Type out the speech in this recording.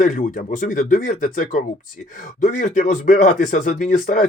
Людям, розумієте, довірте це корупції. Довірте розбиратися з адміністрацією.